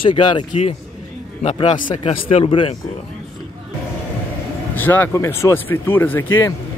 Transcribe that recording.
Chegar aqui na Praça Castelo Branco. Já começou as frituras aqui.